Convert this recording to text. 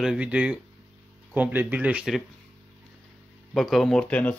Videoyu komple birleştirip bakalım ortaya nasıl.